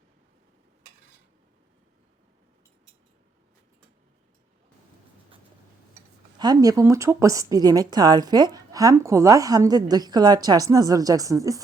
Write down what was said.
Hem yapımı çok basit bir yemek tarifi, hem kolay hem de dakikalar içerisinde hazırlayacaksınız.